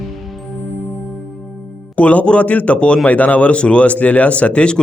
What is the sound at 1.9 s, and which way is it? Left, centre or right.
A man's voice, left.